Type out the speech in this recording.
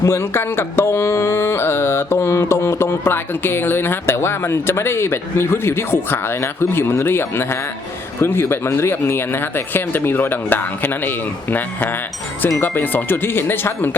เหมือนกันกับตรงปลายกางเกงเลยนะฮะแต่ว่ามันจะไม่ได้แบบมีพื้นผิวที่ขรุขระอะไรนะ พื้นผิวมันเรียบนะฮะพื้นผิวแบบมันเรียบเนียนนะฮะแต่แค่มันจะมีรอยด่างๆแค่นั้นเองนะฮะซึ่งก็เป็น 2 จุดที่เห็นได้ชัดเหมือนกัน